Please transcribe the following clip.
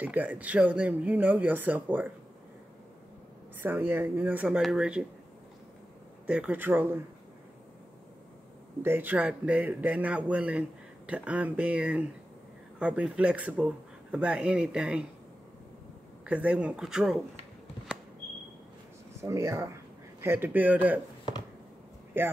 To show them you know your self-worth. So yeah, you know somebody rigid. They're controlling. They're not willing to unbend or be flexible about anything because they want control. Some of y'all had to build up y'all.